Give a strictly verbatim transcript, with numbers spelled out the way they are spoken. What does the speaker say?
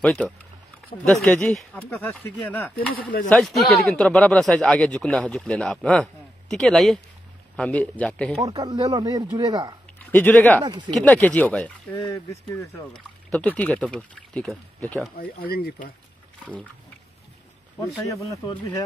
वही तो दस केजी। आपका साइज ठीक है ना? साइज ठीक है, लेकिन थोड़ा बड़ा बड़ा साइज आगे झुकना है, झुक लेना आप। हाँ ठीक है, लाइए, हम भी जाते हैं। और कल ले लो, नहीं जुड़ेगा। ये जुड़ेगा? कितना केजी होगा ये? ये बीस केजी जैसा होगा। तब तो ठीक है, तब तो ठीक है, देखिए। और चाहिए बोलने तो और भी है।